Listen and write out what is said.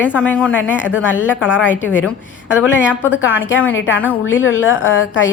സമയം കൊണ്ട് തന്നെ ഇത് നല്ല കളറായിട്ട് വരും. അതുപോലെ ഞാൻ ഇപ്പോൾ ഇത് കാണിക്കാൻ വേണ്ടിയിട്ടാണ് ഉള്ളിലുള്ള.